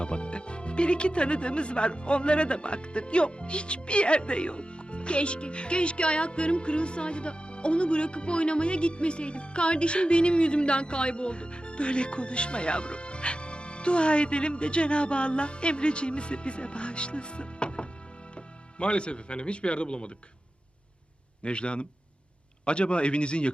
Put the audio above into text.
Bir iki tanıdığımız var, onlara da baktık. Yok, hiçbir yerde yok. Keşke, keşke ayaklarım kırılsaydı da onu bırakıp oynamaya gitmeseydim. Kardeşim benim yüzümden kayboldu. Böyle konuşma yavrum. Dua edelim de Cenab-ı Allah Emreciğimizi bize bağışlasın. Maalesef efendim, hiçbir yerde bulamadık. Necla Hanım, acaba evinizin